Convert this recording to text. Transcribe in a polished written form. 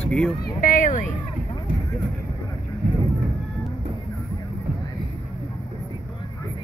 Gil. Bailey.